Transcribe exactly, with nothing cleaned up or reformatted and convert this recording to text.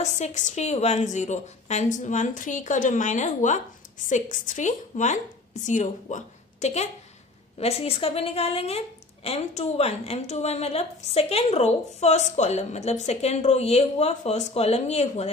Six three one zero and one three का जो minor हुआ six three one zero हुआ, ठीक है। वैसे इसका भी निकालेंगे M two one, M two one मतलब second row first column, मतलब सेकेंड रो ये हुआ, फर्स्ट कॉलम ये हुआ।